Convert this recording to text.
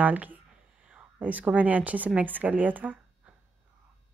डाल के और इसको मैंने अच्छे से मिक्स कर लिया था।